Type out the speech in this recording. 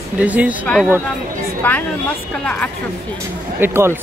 Disease or what? Spinal muscular atrophy. It calls.